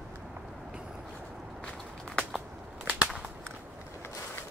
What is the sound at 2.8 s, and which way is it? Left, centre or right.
Cap gun, right.